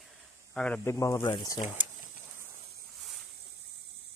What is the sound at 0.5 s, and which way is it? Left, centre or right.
Speech, centre.